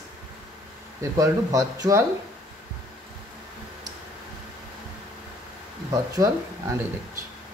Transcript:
Equal to virtual and erect.